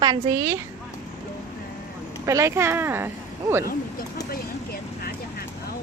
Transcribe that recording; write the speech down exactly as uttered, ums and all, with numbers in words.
ปั่นสิ ไปเลยค่ะอุ่น เอาหนูจะเข้าไปอย่างนั้นแขนขาจะหักเอา